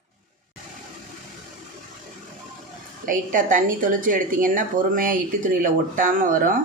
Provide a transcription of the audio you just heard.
லைட்டாக தண்ணி தெளித்து எடுத்திங்கன்னா பொறுமையாக இட்லி துணியில் ஒட்டாமல் வரும்.